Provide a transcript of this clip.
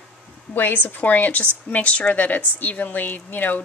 Ways of pouring it, just make sure that it's evenly, you know,